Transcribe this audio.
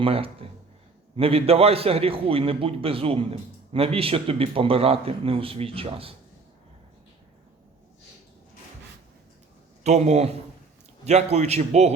Померти. Не віддавайся гріху і не будь безумним. Навіщо тобі помирати не у свій час? Тому, дякуючи Богу,